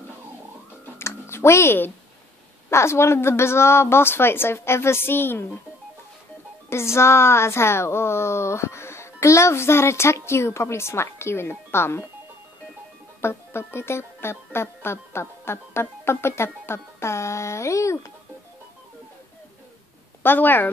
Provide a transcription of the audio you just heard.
It's weird. That's one of the bizarre boss fights I've ever seen. Bizarre as hell. Oh. Gloves that attack you, probably smack you in the bum. By the way, I